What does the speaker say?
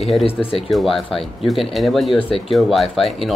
Here is the secure Wi-Fi. You can enable your secure Wi-Fi in